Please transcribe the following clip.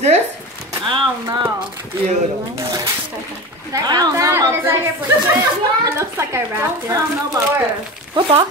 This? I don't know. You don't know. Did I wrap that? Is that your blanket? Yeah. It looks like I wrapped it. I don't know about this. What box?